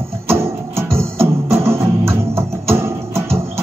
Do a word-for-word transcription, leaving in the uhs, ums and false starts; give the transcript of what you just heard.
(no speech)